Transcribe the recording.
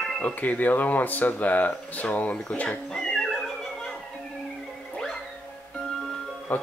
Okay, the other one said that, so let me go check.